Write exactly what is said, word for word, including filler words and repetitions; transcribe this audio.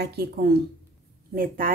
Aqui com metade.